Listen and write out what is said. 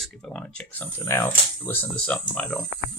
If I want to check something out, listen to something I don't.